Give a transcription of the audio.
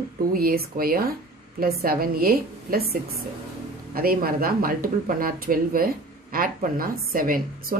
2a square plus 7a plus 6. அதே மாதிரி தான் மல்டிபிள் பண்ணால் 12, ஆட் பண்ணால் 7. ஸோ.